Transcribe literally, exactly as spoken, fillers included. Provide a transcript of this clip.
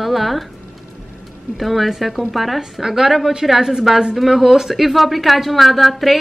Lá. Então essa é a comparação. Agora eu vou tirar essas bases do meu rosto e vou aplicar de um lado a três.